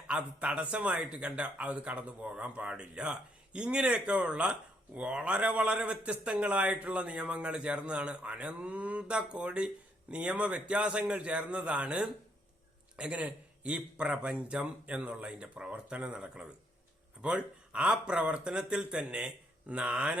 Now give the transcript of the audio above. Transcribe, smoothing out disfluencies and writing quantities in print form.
അത് തടസ്സമായിട്ട് കണ്ട് അത് കടന്നു പോകാൻ പാടില്ല. ഇങ്ങനെയൊക്കെയുള്ള വളരെ വളരെ വ്യത്യസ്തങ്ങളായിട്ടുള്ള നിയമങ്ങൾ ചേർന്നതാണ്, അനന്ത കോടി നിയമ വ്യത്യാസങ്ങൾ ചേർന്നതാണ് എങ്ങനെ ഈ പ്രപഞ്ചം എന്നുള്ളതിന്റെ പ്രവർത്തനം നടക്കുന്നത്. അപ്പോൾ ആ പ്രവർത്തനത്തിൽ തന്നെ നാനാ.